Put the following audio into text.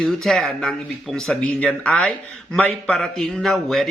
210. Ang ibig pong sabihin niyan ay may parating na wedding.